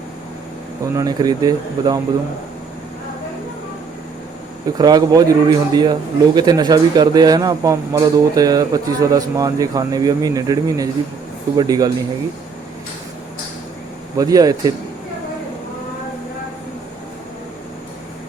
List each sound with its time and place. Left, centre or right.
0.9 s speech: centre
4.8 s speech: centre
14.2 s speech: centre